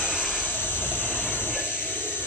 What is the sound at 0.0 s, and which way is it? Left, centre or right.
Vehicle, centre.